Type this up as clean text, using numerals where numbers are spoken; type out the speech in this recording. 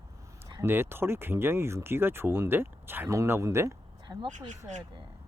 내 털이 굉장히 윤기가 좋은데? 잘 먹나 본데? 잘 먹고 있어야 돼.